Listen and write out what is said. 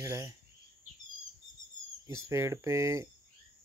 है। इस पेड़ पे।